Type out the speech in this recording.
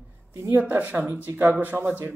তিনি ও তার স্বামী চিকাগো সমাজের।